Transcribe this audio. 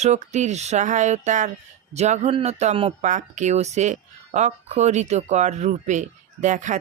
শক্তির সহায়তার জঘন্যতম পাপকেও সে অক্ষরিতকর রূপে দেখা।